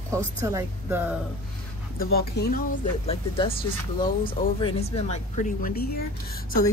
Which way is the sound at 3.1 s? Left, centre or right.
Centre.